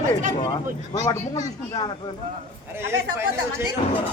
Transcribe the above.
మనం వాటి బొమ్మ తీసుకుంటాం.